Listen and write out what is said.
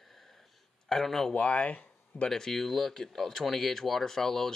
I don't know why, but if you look at 20 gauge waterfowl loads